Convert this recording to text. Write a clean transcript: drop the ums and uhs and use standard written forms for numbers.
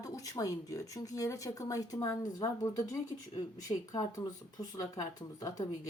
Uçmayın diyor. Çünkü yere çakılma ihtimaliniz var. Burada diyor ki şey kartımız, pusula kartımızda Atabilge.